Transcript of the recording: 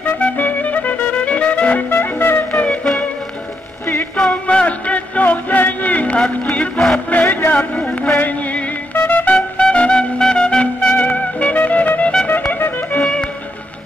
Δικό μας και το χτένι, αχ την κοπέλια που μένει.